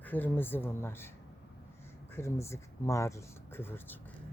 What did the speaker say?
Kırmızı bunlar. Kırmızı marul kıvırcık.